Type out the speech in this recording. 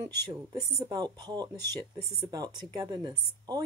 This is about partnership. This is about togetherness. Are